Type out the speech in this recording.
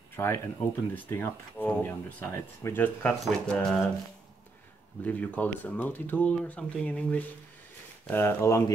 Try and open this thing up from the underside. We just cut with, I believe you call this a multi-tool or something in English, along the